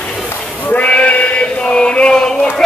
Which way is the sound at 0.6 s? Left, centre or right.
Left.